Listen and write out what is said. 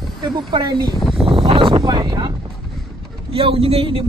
Te bu paree nii, xoolal suñu waay, ah yow ñi ngay indi.